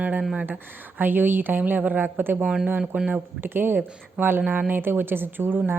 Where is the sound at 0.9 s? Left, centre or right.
Right.